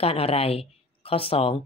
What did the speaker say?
การอะไร ข้อ 2